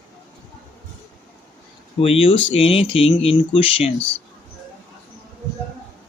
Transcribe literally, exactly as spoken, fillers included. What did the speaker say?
We use anything in questions.